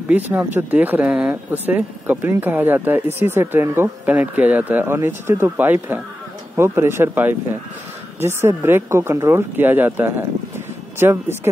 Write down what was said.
बीच में आप जो देख रहे हैं उसे कपलिंग कहा जाता है, इसी से ट्रेन को कनेक्ट किया जाता है। और नीचे जो दो पाइप है वो प्रेशर पाइप है, जिससे ब्रेक को कंट्रोल किया जाता है। जब इसके